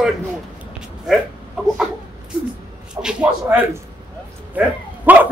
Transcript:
Eh? I go smash your head. Eh? Go.